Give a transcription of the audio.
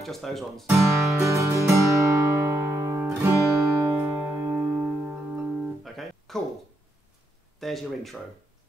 Just those ones. Okay, cool. There's your intro.